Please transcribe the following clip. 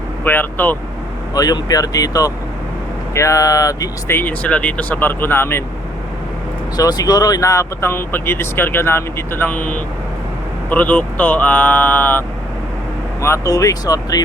Puerto o yung pier dito. Kaya stay in sila dito sa barko namin. So siguro inaabot ang pagdidiskarga namin dito ng produkto mga 2 weeks or 3.